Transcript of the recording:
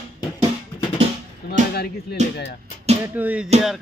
तुम्हारा गाड़ी किस लिए लेकर आया? ये तो इजी।